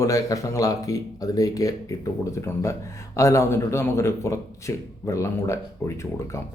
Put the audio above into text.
പോലെ കഷ്ണങ്ങളാക്കി അതിലേക്ക് ഇട്ട് കൊടുത്തിട്ടുണ്ട്. അതെല്ലാം വന്നിട്ടിട്ട് നമുക്കൊരു കുറച്ച് വെള്ളം കൂടെ ഒഴിച്ചു കൊടുക്കാം.